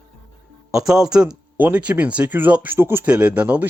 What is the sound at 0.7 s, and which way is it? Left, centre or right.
Speech, centre.